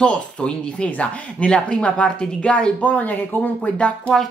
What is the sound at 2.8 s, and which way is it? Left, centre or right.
Speech, left.